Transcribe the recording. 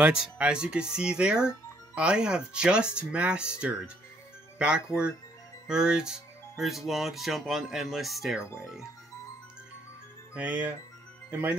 But as you can see there, I have just mastered backwards long jump on endless stairway. In my